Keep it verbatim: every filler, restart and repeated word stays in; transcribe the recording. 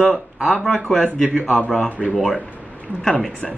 So Abra quest give you Abra reward. Kinda makes sense.